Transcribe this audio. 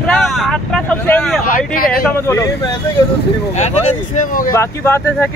काटरा सब सेम ही है भाई, ठीक है, ऐसा मत बोलो। सेम ऐसे कैसे सेम हो गया भाई? ऐसे कैसे सेम हो गया? बाकी बात ऐसा है।